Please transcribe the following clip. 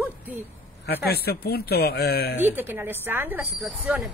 Tutti. A questo punto dite che in Alessandria la situazione.